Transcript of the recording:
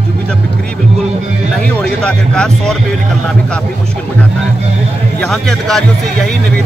भी जब बिक्री बिल्कुल नहीं हो रही है तो आखिरकार 100 रुपये निकलना भी काफ़ी मुश्किल हो जाता है। यहाँ के अधिकारियों से यही निवेदन।